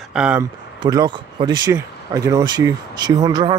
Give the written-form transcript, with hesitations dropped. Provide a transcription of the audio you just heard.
But look, what is she? I don't know, is she 100 horse?